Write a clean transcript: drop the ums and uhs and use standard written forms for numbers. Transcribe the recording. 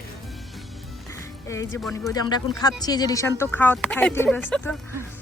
এই যে বনি বৌদি, আমরা এখন খাচ্ছি। এই যে রিশান্ত খাইতে ব্যস্ত।